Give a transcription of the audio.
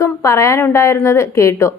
പറയാനുണ്ടായിരുന്നത് കേട്ടു.